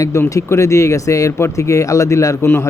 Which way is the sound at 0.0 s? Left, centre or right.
Left.